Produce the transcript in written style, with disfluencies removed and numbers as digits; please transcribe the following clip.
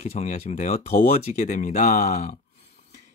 이렇게 정리하시면 돼요. 더워지게 됩니다.